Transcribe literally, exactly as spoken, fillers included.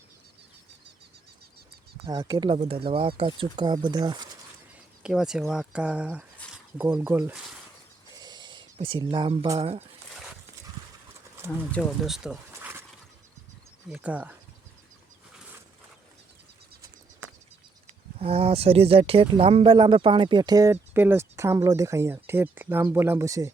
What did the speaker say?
આ કેટલા બધા એટલે વાંકા ચૂકા બધા કેવા છે, વાંકા ગોલ ગોલ, પછી લાંબા. આમ જો દોસ્તો, એક આ આ શરીર જાય ઠેઠ લાંબા લાંબા પાણી પીએ, ઠેઠ પેલો થાંભલો દેખાય અહીંયા, ઠેઠ લાંબો લાંબો છે.